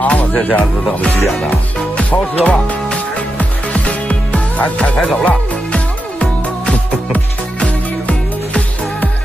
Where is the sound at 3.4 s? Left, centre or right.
Left.